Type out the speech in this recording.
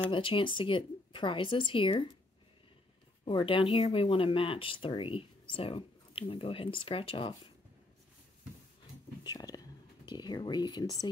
A chance to get prizes here, or down here we want to match 3. So I'm gonna go ahead and scratch off. Try to get here where you can see.